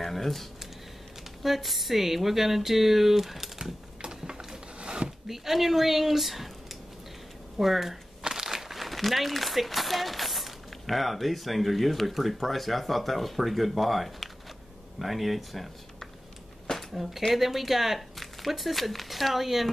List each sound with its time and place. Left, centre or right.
0.0 s speech: centre
4.0 s a sound: centre
5.3 s speech: centre